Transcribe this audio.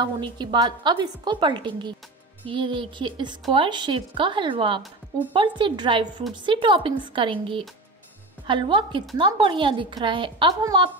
होने के बाद अब इसको पलटेंगे। ये देखिए स्क्वायर शेप का हलवा। ऊपर से ड्राई फ्रूट से टॉपिंग्स करेंगे। हलवा कितना बढ़िया दिख रहा है। अब हम आप।